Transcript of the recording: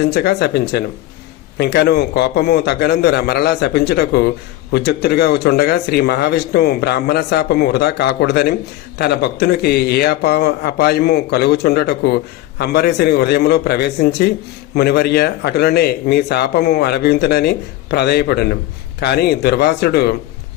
శపించగా శపించెను. ఇంకను కోపము తగ్గనందున మరలా శపించుటకు ఉద్యుక్తుడిగా చుండగా శ్రీ మహావిష్ణువు బ్రాహ్మణ శాపము వృధా కాకూడదని తన భక్తునికి ఏ అపాయము కలుగుచుండుటకు అంబరీషుని హృదయంలో ప్రవేశించి, మునివర్య, అటులనే మీ శాపము అనుభవింతునని ప్రాధేయపడును. కానీ దుర్వాసుడు